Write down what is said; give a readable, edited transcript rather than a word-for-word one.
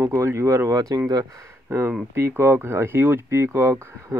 You are watching the peacock, a huge peacock.